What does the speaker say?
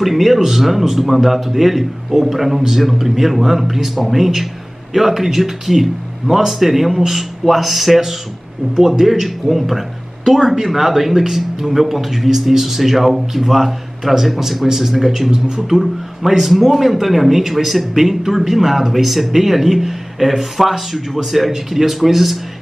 Primeiros anos do mandato dele, ou para não dizer no primeiro ano principalmente, eu acredito que nós teremos o acesso, o poder de compra turbinado, ainda que no meu ponto de vista isso seja algo que vá trazer consequências negativas no futuro, mas momentaneamente vai ser bem turbinado, vai ser bem ali fácil de você adquirir as coisas.